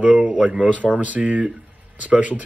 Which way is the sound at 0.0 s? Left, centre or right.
Right.